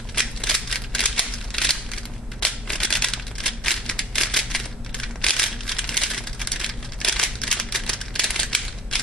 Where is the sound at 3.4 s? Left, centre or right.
Centre.